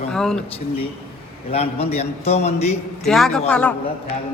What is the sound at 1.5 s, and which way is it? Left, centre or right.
Speech, left.